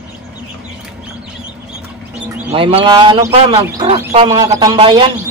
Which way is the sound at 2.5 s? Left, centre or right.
Right.